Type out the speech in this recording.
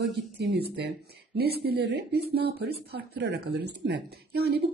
Gittiğimizde nesneleri biz ne yaparız? Tarttırarak alırız, değil mi? Yani bu